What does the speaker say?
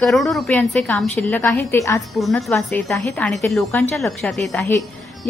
करोडो रुपयांचे काम शिल्लक आहे, ते आज पूर्णत्वास येत आहेत आणि ते लोकांच्या लक्षात येत आहे.